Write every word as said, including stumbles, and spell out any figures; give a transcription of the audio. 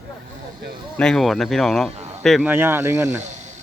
ในโหดนะพี่น้องเนาะเต็มอาญาเลยเงินนะ